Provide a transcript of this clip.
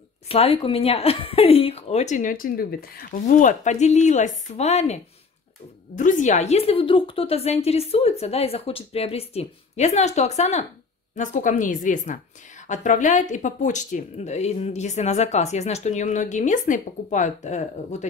Славик у меня их очень-очень любит. Вот, поделилась с вами. Друзья, если вдруг кто-то заинтересуется, да, и захочет приобрести, я знаю, что Оксана, насколько мне известно, отправляет и по почте, если на заказ. Я знаю, что у нее многие местные покупают вот.